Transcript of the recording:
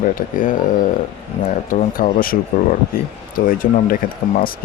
এটাকে তখন খাওয়া দাওয়া শুরু করবো আর কি। তো এই জন্য আমরা এখান থেকে মাছ।